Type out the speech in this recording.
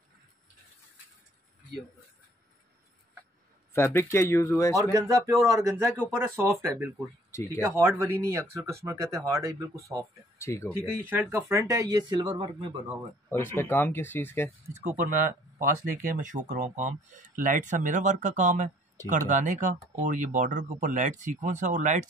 ये फैब्रिक क्या यूज हुआ है? ऑर्गेन्जा, प्योर ऑर्गेन्जा के ऊपर है, सॉफ्ट है बिल्कुल, ठीक है, हार्ड वाली नहीं है, अक्सर कस्टमर कहते हैं हार्ड है, बिल्कुल सॉफ्ट है, ठीक है। ये शर्ट का फ्रंट है, ये सिल्वर वर्क में बना हुआ है। और इस पे काम किस चीज़ के? इसके ऊपर मैं पास लेके मैं शो करवाऊँ काम, लाइट सा मिरर वर्क का काम है, करदाने का, और ये बॉर्डर के ऊपर लाइट सीक्वेंस है और लाइट।